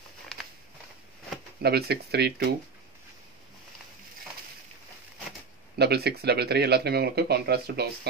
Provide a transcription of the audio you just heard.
6632, 6633 எல்லாத்துலேயுமே உங்களுக்கு contrast blouse தான்.